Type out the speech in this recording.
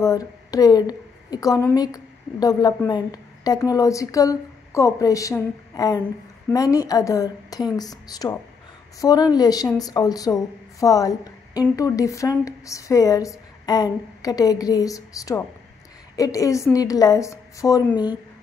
Trade, economic development, technological cooperation, and many other things. Stop. Foreign relations also fall into different spheres and categories. Stop. It is needless for me.